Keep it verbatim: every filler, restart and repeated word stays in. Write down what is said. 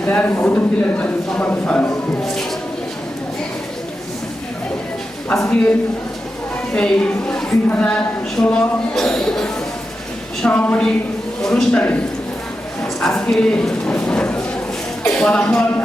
أدخل الجنة فقد فاز। আজকের এই দুই হাজার ষোলো সমাপনী অনুষ্ঠানে আজকে ফলাফল।